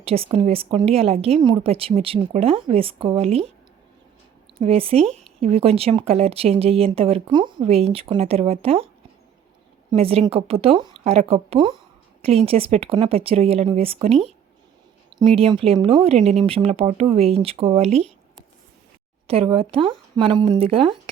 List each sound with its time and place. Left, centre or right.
0.0 s speech: right
4.6 s speech: right
9.9 s speech: right
15.4 s speech: right